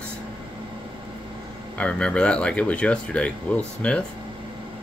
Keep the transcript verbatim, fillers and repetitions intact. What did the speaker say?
I remember that like it was yesterday. Will Smith.